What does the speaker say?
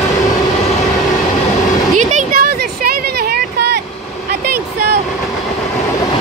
Do you think that was a shave and a haircut? I think so.